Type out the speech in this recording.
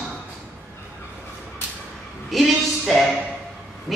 Ili ste.